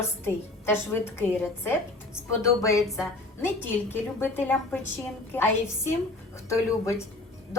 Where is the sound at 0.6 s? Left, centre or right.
Centre.